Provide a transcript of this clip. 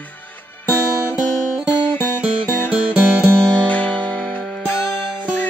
(no speech)